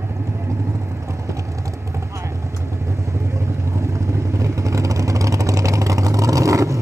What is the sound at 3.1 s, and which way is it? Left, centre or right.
Vehicle, right.